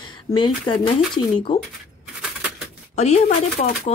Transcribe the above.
Melt करना है चीनी को। और ये हमारे पॉपकॉर्न।